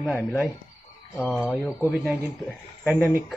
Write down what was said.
हामीलाई यो COVID-19 pandemic.